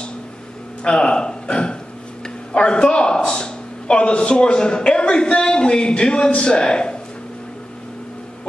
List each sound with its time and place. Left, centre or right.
0.8 s a man's voice: left
2.2 s a sound: left
3.3 s a man's voice: left